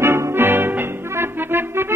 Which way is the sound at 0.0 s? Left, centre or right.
Right.